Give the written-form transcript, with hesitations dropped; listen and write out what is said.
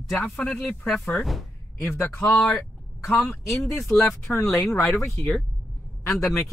Definitely prefer if the car come in this left turn lane right over here and then make